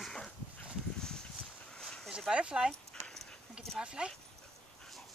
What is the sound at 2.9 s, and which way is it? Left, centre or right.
Dog, centre.